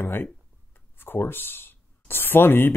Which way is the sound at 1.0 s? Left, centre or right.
Left.